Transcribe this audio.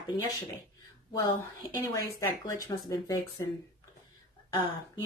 Yesterday. Well, anyways, that glitch must have been fixed, and you